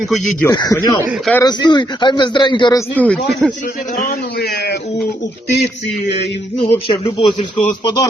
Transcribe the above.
їдять, поняв? Хай ростуть, хай бистренько ростуть. Кажуть, що від гранули у птиці, і, ну, взагалі в любого сільського господарства.